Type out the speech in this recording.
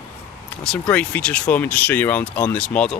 There's some great features for me to show you around on this model.